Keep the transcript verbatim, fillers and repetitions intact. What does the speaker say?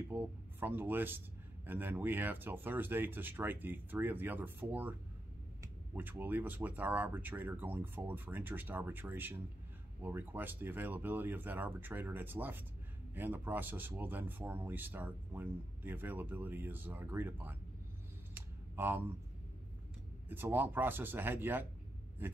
People from the list, and then we have till Thursday to strike the three of the other four, which will leave us with our arbitrator going forward for interest arbitration. We'll request the availability of that arbitrator that's left, and the process will then formally start when the availability is uh, agreed upon. Um, it's a long process ahead yet.